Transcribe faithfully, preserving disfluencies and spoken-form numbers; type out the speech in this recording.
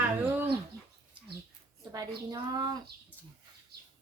ลุง สบายดีพี่น้อง